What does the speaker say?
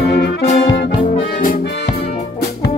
(no speech)